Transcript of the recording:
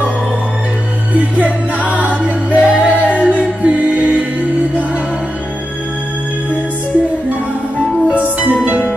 Y que nadie me lo impida. Esperado esté.